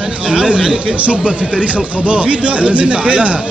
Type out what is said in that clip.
الذي سب في تاريخ القضاء الذي فعلها.